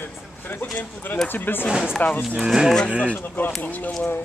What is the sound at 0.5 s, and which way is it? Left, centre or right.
Speech, left.